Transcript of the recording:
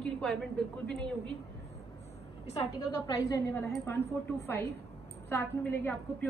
की रिक्वायरमेंट बिल्कुल भी नहीं होगी। इस आर्टिकल का प्राइस रहने वाला है 1425। साथ में मिलेगी आपको प्योर।